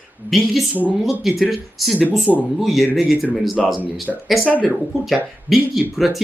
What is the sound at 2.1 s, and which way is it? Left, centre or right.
Speech, left.